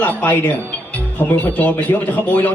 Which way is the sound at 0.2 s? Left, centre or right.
Left.